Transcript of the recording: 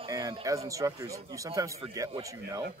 And as instructors, you sometimes forget what you know.